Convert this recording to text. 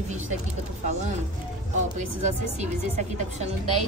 Vista aqui que eu tô falando, ó, preços acessíveis. Esse aqui tá custando 10.